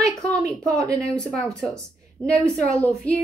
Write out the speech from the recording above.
My karmic partner knows about us, knows that I love you.